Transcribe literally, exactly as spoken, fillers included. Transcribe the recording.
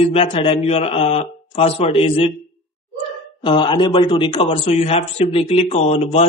Method and your uh, password is it uh, unable to recover, so you have to simply click on.